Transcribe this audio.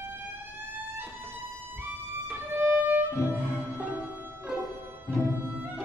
(no speech)